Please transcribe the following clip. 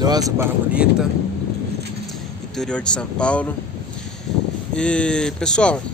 Barra Bonita, interior de São Paulo. E pessoal,